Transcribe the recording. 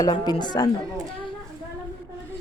Pinsan.